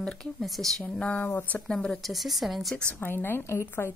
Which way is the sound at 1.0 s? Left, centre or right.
Left.